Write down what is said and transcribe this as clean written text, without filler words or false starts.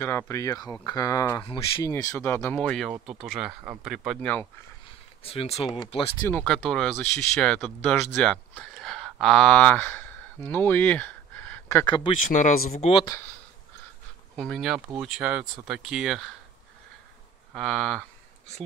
Вчера приехал к мужчине сюда домой. Я вот тут уже приподнял свинцовую пластину, которая защищает от дождя. Ну и, как обычно, раз в год у меня получаются такие